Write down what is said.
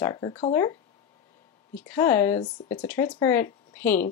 Darker color because it's a transparent paint.